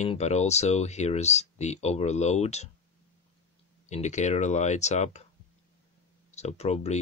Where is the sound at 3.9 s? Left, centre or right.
Centre.